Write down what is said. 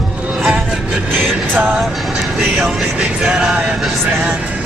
And a good guitar, the only things that I understand.